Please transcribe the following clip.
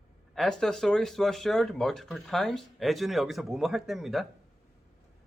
As the stories were shared multiple times, as는 여기서 뭐뭐 할 때입니다.